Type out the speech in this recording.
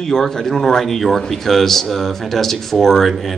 York. I didn't want to write New York because Fantastic Four and